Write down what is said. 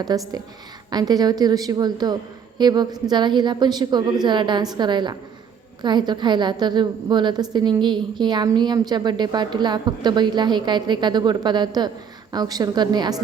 असते. आणि त्याच्यावरती ऋषी बोलतो, हे बघ जरा हिला पण शिकव बघ जरा डान्स करायला, काही तर खायला. तर बोलत असते निंगी की आम्ही आमच्या बड्डे पार्टीला फक्त बघितलं आहे काहीतरी एखादं गोड पदार्थ औक्षण करणे असं.